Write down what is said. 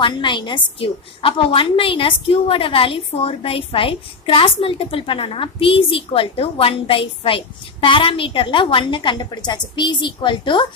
1 minus Q. அப்போ 1 minus கியூவோட value 4 by 5. Cross multiple பண்ணோம்னா P is equal to 1 by 5. பேராமீட்டரில் ஒன்று கண்டுபிடிச்சாச்சு. P is equal to.